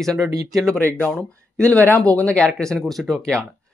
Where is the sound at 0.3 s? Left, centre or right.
Right.